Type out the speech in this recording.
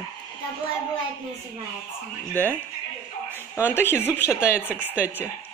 Это Блай-Блайт называется. Да? У Антохи зуб шатается, кстати.